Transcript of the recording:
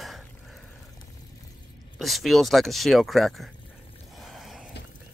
This feels like a shell cracker.